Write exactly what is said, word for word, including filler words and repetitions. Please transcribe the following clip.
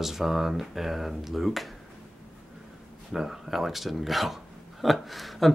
Razvan and Luke. No, Alex didn't go. I'm